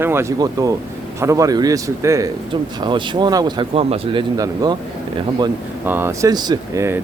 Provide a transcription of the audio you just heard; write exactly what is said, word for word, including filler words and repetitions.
사용하시고 또 바로바로 요리했을 때 좀 더 시원하고 달콤한 맛을 내준다는 거, 예, 한번 어, 센스, 예.